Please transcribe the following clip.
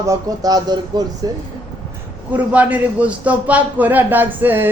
বাবা কত আদর করছে, কুরবানির গোস্ত পাক করে ডাকছে।